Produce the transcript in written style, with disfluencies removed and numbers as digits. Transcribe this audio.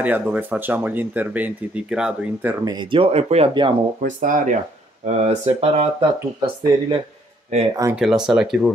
Dove facciamo gli interventi di grado intermedio e poi abbiamo quest'area separata, tutta sterile, e anche la sala chirurgica.